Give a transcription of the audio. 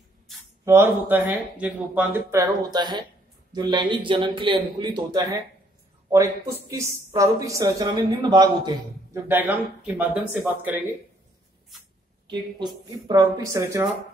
Flower होता है जो एक रूपांतरित प्रारूप होता है जो लैंगिक जनन के लिए अनुकूलित होता है। और एक पुष्प की प्रारूपिक संरचना में निम्न भाग होते हैं। जब डायग्राम के माध्यम से बात करेंगे कि एक पुष्प की प्रारूपिक संरचना।